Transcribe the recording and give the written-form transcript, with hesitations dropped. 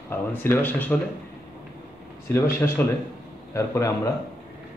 আর আমাদের সিলেবাস শেষ হলে এরপরে আমরা।